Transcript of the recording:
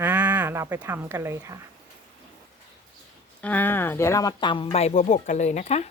เราไปทำกันเลยค่ะ เดี๋ยวเรามาตำใบบัวบกกันเลยนะคะ